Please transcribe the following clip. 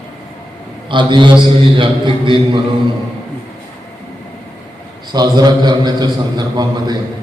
आदिवासी जागतिक दिन म्हणून साजरा करण्याच्या संदर्भामध्ये.